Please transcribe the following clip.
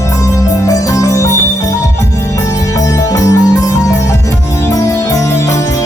(no speech)